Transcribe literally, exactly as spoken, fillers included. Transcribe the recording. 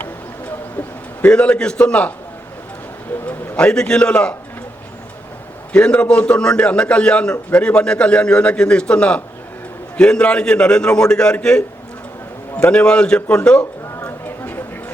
పేదలకు ఇస్తున్న ఐదు కిలోల కేంద్ర ప్రభుత్వం నుండి అన్న కళ్యాణ్, గరీబ్ అన్న కళ్యాణ్ యోజన కింద ఇస్తున్న కేంద్రానికి, నరేంద్ర మోడీ గారికి ధన్యవాదాలు చెప్పుకుంటూ.